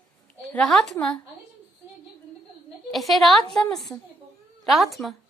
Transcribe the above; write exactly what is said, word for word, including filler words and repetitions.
Rahat mı? Anneciğim, suya girdin mi gözüne Efe, rahatla mısın? Rahat mı?